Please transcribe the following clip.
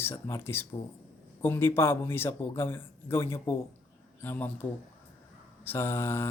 At Martes po. Kung di pa bumisa po, gawin nyo po naman po sa.